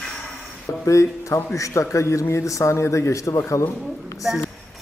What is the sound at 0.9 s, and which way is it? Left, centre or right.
Speech, left.